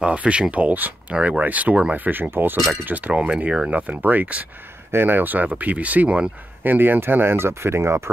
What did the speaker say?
fishing poles, all right, where I store my fishing poles so that I could just throw them in here and nothing breaks. And I also have a PVC one, and the antenna ends up fitting